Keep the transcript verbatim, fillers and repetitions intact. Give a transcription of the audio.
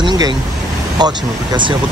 Ninguém. Ótimo, porque assim eu vou